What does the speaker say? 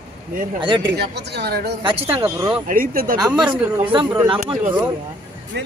అదే డ్రీమ్ ఖచ్చితంగా బ్రో. నమ్మరు మీరు, నిజం బ్రో, నమ్మండి బ్రో.